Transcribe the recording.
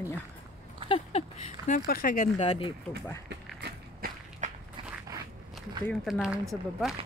Nyo. Napakaganda, di po ba? Ito yung tanawin sa baba.